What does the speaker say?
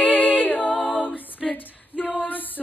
Split your soul.